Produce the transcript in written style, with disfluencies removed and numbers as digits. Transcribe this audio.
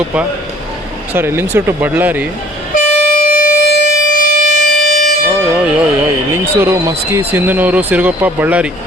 Sorry, Lingsugur to Ballari. ಓಯ್ ಓಯ್ ಓಯ್ ಓಯ್, ಲಿಂಗಸೂರು, ಮಸ್ಕಿ, ಸಿಂಧನೂರು, ಸಿರುಗುಪ್ಪ, ಬಳ್ಳಾರಿ.